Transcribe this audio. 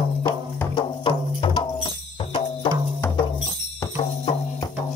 (no speech)